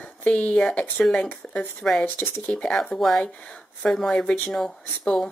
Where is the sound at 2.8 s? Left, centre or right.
Centre.